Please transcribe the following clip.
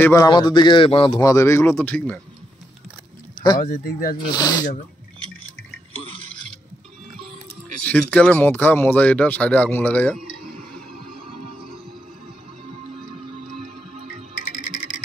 এবার আমাদের দিকে ধোঁয়া দেয়, এগুলো তো ঠিক না। হাওয়া যেদিক দিয়ে আসবে ওখানেই যাবে। শীতকালে মদ খাওয়া মজা, এটা সাইডে আগুন লাগাইয়া।